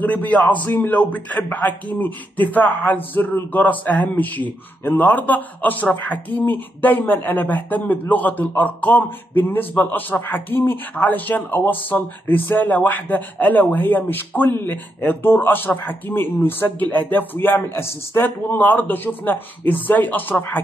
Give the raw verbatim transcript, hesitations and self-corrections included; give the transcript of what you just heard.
المغربي يا عظيم. لو بتحب حكيمي تفعل زر الجرس، اهم شيء. النهارده أشرف حكيمي، دايما أنا بهتم بلغة الأرقام بالنسبة لاشرف حكيمي علشان أوصل رسالة واحدة، الا وهي مش كل دور أشرف حكيمي انه يسجل أهداف ويعمل اسيستات. والنهارده شفنا إزاي أشرف حكيمي.